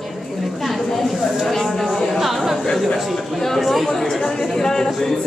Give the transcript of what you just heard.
No, non è vero. Sto cercando di attirare l'attenzione.